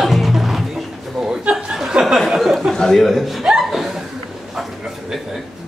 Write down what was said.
Yo me voy. Adiós, ¿eh? Ah, pero una cerveza, ¿eh?